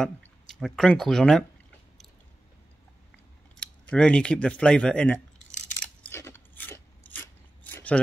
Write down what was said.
The crinkles on it really keep the flavour in it. So.